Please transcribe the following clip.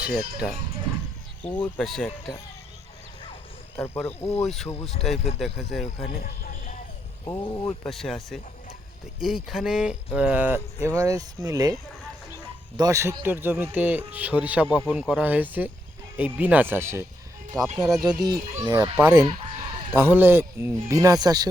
একটা, ওই পাশে একটা, তারপরে ওই সবুজ টাইপের দেখা যায় ওখানে, ওই পাশে আছে। তো এইখানে এভারেজ মিলে 10 হেক্টর জমিতে সরিষা বপন করা হয়েছে এই বিনা চাষে। তো আপনারা যদি পারেন তাহলে বিনা চাষে।